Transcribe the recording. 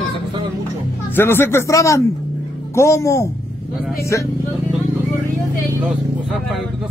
Secuestraban mucho. ¿Se los secuestraban? ¿Cómo? Los morrillos de ahí. O sea, no.